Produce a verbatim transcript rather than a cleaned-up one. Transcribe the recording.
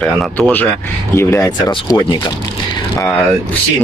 Она тоже является расходником. Все.